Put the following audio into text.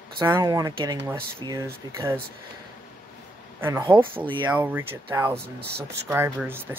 Because I don't want it getting less views because... And hopefully I'll reach 1,000 subscribers this